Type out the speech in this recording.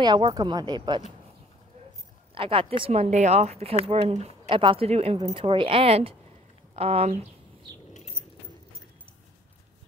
I work on Monday, but I got this Monday off because we're about to do inventory, and